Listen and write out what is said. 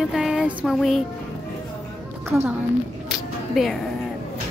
You guys, when we put clothes on. Beer.